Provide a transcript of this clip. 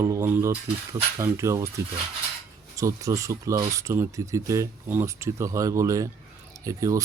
বন্ধ তীর্থস্থানটি অবস্থিত। চৈত্র শুক্লা অষ্টমী তিথিতে অনুষ্ঠিত হয় বলে একে।